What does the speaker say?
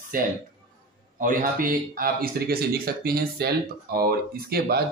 Self. और यहाँ पे आप इस तरीके से लिख सकते हैं सेल्फ। और इसके बाद।